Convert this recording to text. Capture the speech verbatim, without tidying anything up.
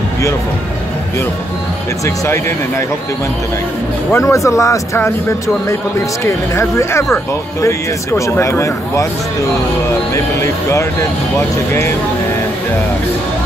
Beautiful, beautiful. It's exciting, and I hope they win tonight. When was the last time you've been to a Maple Leafs game, and have you ever About thirty been to Scotiabank years ago, I Arena? went once to uh, Maple Leaf Garden to watch a game, and uh,